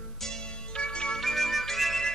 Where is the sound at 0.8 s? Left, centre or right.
Left.